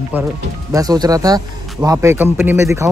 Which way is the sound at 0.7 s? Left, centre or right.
Centre.